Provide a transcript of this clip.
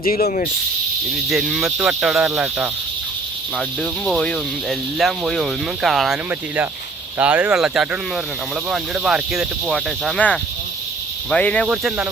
5 kilometre. ഇത് ജന്മത്ത് വട്ടവട വരല കേട്ടോ. നടുവും പോയി, എല്ലാം പോയി, ഒന്നും കാണാനും പറ്റിയില്ല. താഴെ ഒരു വെള്ളച്ചാട്ടം ഉണ്ടെന്ന് പറഞ്ഞു. നമ്മളിപ്പോൾ വണ്ടിയുടെ പാർക്ക് ചെയ്തിട്ട് പോകട്ടെ. സമയ വഴിനെ കുറിച്ച് എന്താണ്?